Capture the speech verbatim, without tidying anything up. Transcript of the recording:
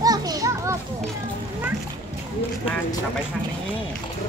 มาเราไปทางนี้